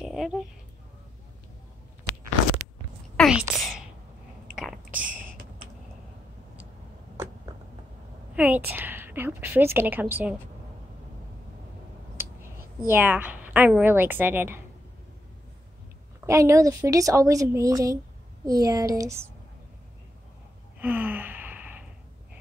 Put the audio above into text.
Alright. Got it. Alright. I hope your food's gonna come soon. Yeah, I'm really excited. Yeah, I know the food is always amazing. Yeah, it is.